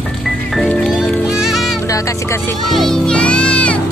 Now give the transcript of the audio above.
Udah kasih-kasih.